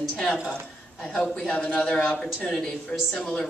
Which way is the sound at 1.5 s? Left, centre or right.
Centre.